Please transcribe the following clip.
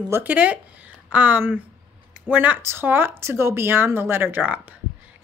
Look at it, we're not taught to go beyond the Letterdrop.